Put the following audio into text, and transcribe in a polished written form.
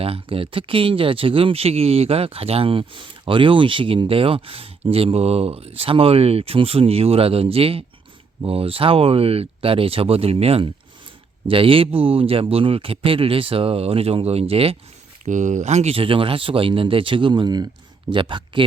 특히 이제 지금 시기가 가장 어려운 시기인데요. 이제 뭐 3월 중순 이후라든지 뭐 4월 달에 접어들면 이제 외부 이제 문을 개폐를 해서 어느 정도 이제 그 환기 조정을 할 수가 있는데, 지금은 이제 밖에.